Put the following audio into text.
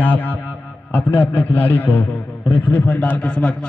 आप अपने अपने खिलाड़ी को रेफरी पंडाल के समक्ष।